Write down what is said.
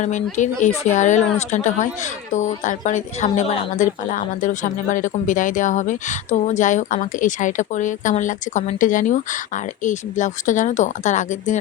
ডিপার্টমেন্টের এই ফেয়ারওয়েল অনুষ্ঠানটা হয়। তো তারপরে সামনেবার আমাদের পালা, আমাদেরও সামনেবার এরকম বিদায় দেওয়া হবে। তো যাই হোক, আমাকে এই শাড়িটা পরে কেমন লাগছে কমেন্টে জানিও। আর এই ব্লাউজটা জানো তো, তার আগের দিন।